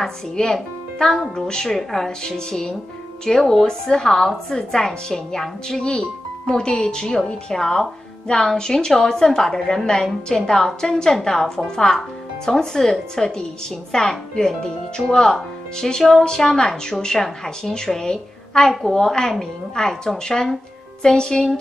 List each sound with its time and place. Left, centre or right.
0.0 s a woman's voice: centre
16.0 s speech: centre
16.3 s a woman's voice: centre